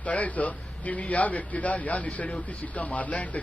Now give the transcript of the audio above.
कळायचं की मी या व्यक्तीला या निशाणीवरती शिक्का मारलाय आणि.